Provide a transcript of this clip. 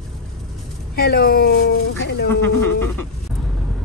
Hello, hello.